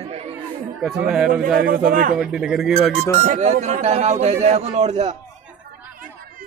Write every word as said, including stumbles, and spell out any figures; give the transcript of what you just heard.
कछु ना है बेचारी को सबरी कबड्डी लेकर गई बाकी तो। अरे तेरा टाइम आउट है, जाए को लौट जा।